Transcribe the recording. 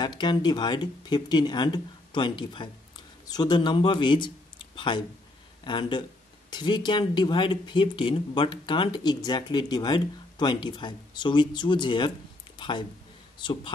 That can divide 15 and 25. So the number is 5, and 3 can divide 15 but can't exactly divide 25. So we choose here 5. So